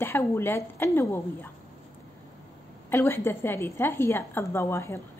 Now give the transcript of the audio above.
التحولات النووية. الوحدة الثالثة هي الظواهر.